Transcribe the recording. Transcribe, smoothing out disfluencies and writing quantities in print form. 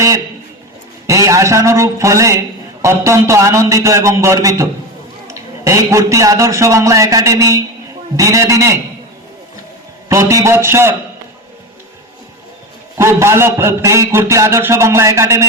এই আশানুরূপ ফলে অত্যন্ত আনন্দিত এবং গর্বিত। এই কুর্তি আদর্শ বাংলা একাডেমি দিনে দিনে প্রতি বৎসর খুব ভালো, এই কুর্তি আদর্শ বাংলা একাডেমির।